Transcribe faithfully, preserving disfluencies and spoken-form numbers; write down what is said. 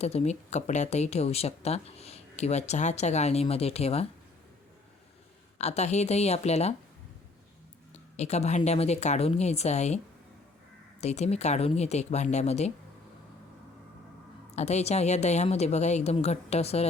तर तुम्ही कपड्यातही ठेवू शकता किंवा चहाच्या गाळणीमध्ये ठेवा. आता हे दही आपल्याला एका भांड्यामध्ये काढून घ्यायचं आहे. तर इथे मी काढून घेते एक भांड्यामध्ये. आता याच्या या दह्यामध्ये बघा एकदम घट्टसर.